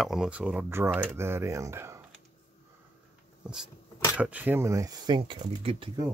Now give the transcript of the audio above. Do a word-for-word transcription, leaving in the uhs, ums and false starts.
That one looks a little dry at that end. Let's touch him and I think I'll be good to go.